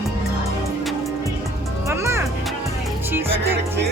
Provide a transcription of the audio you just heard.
Mama, cheesecake.